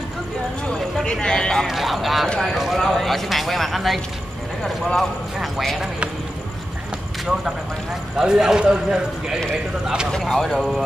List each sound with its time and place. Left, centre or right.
0.7 s speech: centre
1.7 s a man's voice: centre
2.2 s speech: centre
2.5 s a man's voice: centre
5.4 s a man's voice: centre
8.2 s a man's voice: centre
10.1 s a man's voice: centre